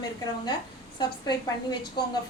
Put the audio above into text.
இருக்கிறவங்க சப்ஸ்கிரைப் பண்ணி வச்சுக்கோங்க.